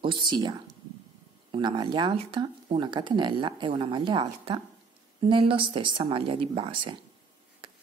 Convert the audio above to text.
Ossia una maglia alta, una catenella e una maglia alta nella stessa maglia di base.